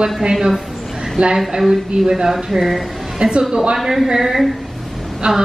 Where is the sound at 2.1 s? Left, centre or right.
Centre.